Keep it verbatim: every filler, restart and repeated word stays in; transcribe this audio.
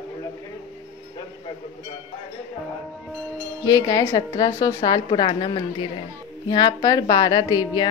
ये गाय सत्रह सौ साल पुराना मंदिर है। यहाँ पर बारह देवियाँ।